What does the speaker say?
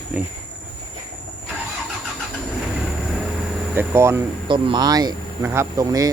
นี่ แต่ก่อนต้นไม้นะครับ ตรงนี้